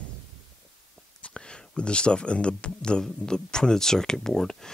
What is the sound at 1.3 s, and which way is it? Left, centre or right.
Speech, left.